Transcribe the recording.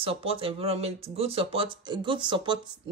Support environment, good support.